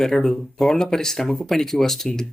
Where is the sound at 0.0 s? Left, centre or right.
Centre.